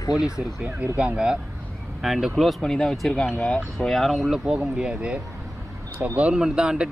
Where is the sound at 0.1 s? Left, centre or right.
Centre.